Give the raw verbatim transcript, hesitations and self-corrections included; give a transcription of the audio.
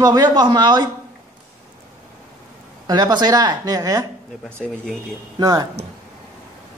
របស់វាបោះមកឲ្យ layer passer ដែរនេះឃើញ Layer passer មកយើងទៀត ណ៎។